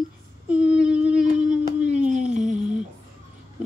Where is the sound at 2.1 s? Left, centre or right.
Right.